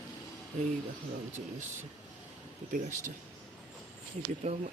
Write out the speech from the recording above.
এই দেখো রং চলে এসছে পেঁপে গাছটা। এই পেঁপে।